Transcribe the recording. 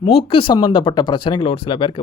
மூக்கு சம்பந்தப்பட்ட பிரச்சனைகள் ஒரு சில பேருக்கு.